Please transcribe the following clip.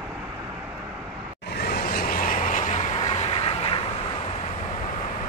(no speech)